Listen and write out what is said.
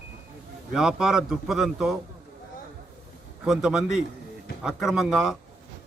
వ్యాపార దృక్పథంతో కొంతమంది అక్రమంగా.